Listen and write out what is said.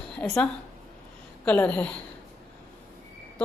ऐसा कलर है। तो।